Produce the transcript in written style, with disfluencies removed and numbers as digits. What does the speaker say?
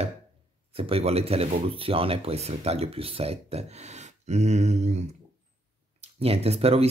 Se poi volete l'evoluzione può essere taglio più 7. Niente, spero vi